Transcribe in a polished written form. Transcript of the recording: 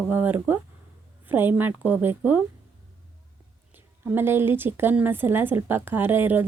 ಹೋಗೋವರೆಗೂ ಫ್ರೈ ಮಾಡ್ಕೋಬೇಕು. ಆಮೇಲೆ ಇಲ್ಲಿ ಚಿಕನ್ ಮಸಾಲ ಸ್ವಲ್ಪ ಖಾರ ಇರೋದು.